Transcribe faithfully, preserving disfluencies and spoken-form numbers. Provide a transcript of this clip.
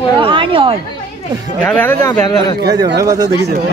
आनी होय। भ्यार भ्यार जा भ्यार भ्यार। क्या जाना बस देखी।